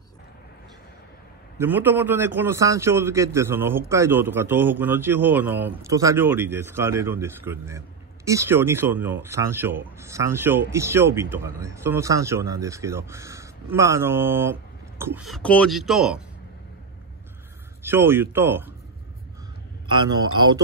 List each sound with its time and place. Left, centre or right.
1.6 s speech: centre
17.8 s speech: centre
20.3 s speech: centre